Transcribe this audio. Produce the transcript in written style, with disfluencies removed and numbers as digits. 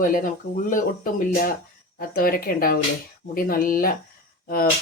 നമുക്ക് ഉള്ള് ഒട്ടുമില്ലാത്തവരൊക്കെ ഉണ്ടാവില്ലേ, മുടി നല്ല.